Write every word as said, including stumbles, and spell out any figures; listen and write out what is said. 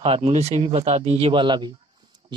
फार्मूले से भी बता दी, ये वाला भी।